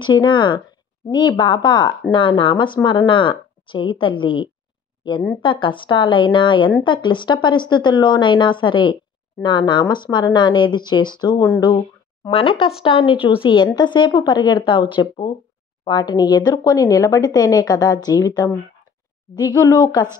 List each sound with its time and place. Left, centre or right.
0.0 s speech: centre